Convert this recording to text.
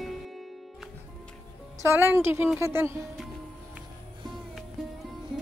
চলেন টিফিন খেতেন।